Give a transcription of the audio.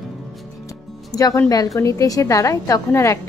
যখন ব্যালকনিতে এসে দাঁড়াই তখন আর একটা